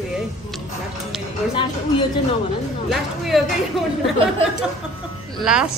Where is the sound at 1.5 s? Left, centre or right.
Centre.